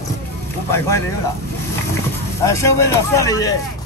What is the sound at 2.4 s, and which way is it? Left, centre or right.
A man's voice, centre.